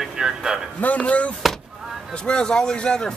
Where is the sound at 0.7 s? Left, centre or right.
Left.